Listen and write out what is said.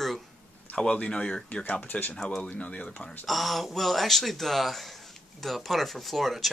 How well do you know your competition? How well do you know the other punters? Well, actually, the punter from Florida,